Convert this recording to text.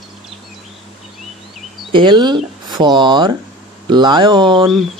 L for lion.